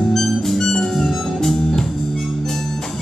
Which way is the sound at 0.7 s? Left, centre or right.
Left.